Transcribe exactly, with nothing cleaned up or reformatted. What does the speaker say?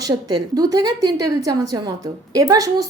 তেল, দু থেকে তিন টেবিল চামচের মতো। এবার সমস্ত।